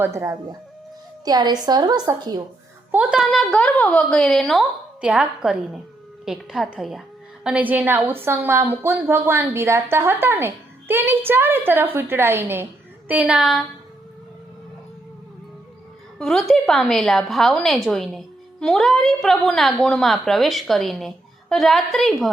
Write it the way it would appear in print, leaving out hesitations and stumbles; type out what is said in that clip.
પધરાવ્યા. ત્યારે સર્વ સખીઓ પોતાના ગર્વ વગેરેનો ત્યાગ કરીને એકઠા થયા અને જેના ઉત્સંગમાં મુકુંદ ભગવાન બિરાજતા હતા ને તેની ચારે તરફ વીંટળાઈને તેના વૃદ્ધિ પામેલા ભાવને જોઈને મુરારી પ્રભુના ગુણમાં પ્રવેશ કરીને રાત્રિભર.